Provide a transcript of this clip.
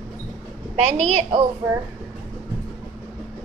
Bending it over.